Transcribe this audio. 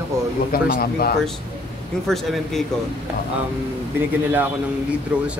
Ko, Huwag kang mangamba. Yung first MMK ko, binigyan nila ako ng lead role sa